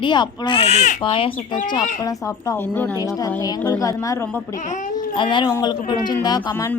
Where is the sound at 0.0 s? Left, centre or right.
Centre.